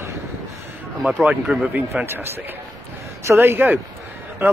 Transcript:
And my bride and groom have been fantastic. So there you go.